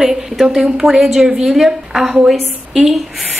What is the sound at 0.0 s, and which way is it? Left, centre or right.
A woman's voice, centre.